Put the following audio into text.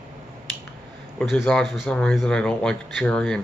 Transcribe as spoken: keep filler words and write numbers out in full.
Which is odd, for some reason I don't like cherry and